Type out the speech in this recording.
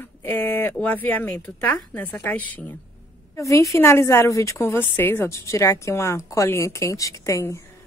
O aviamento, tá? Nessa caixinha. Eu vim finalizar o vídeo com vocês, ó. Deixa eu tirar aqui uma colinha quente que tem.